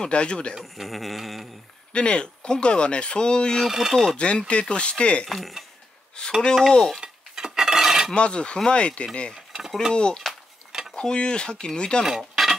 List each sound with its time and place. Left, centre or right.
0.0 s speech: left
0.6 s a sound: centre
1.9 s speech: left
3.6 s speech: centre
3.9 s stir: centre
4.2 s speech: left
5.2 s a sound: centre
6.4 s stir: centre
7.0 s cutlery: centre
8.1 s speech: left